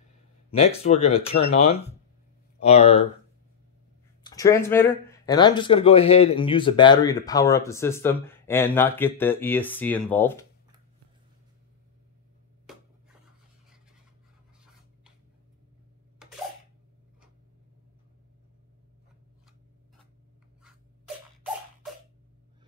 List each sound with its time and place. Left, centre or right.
0.5 s speech: centre
4.2 s speech: centre